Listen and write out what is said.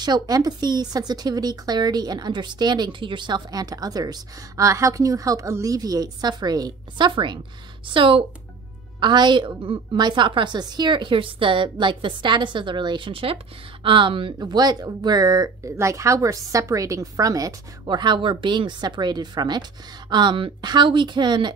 Show empathy, sensitivity, clarity, and understanding to yourself and to others. How can you help alleviate suffering? So my thought process here, here's the status of the relationship, what we're like, how we're separating from it, or how we're being separated from it, how we can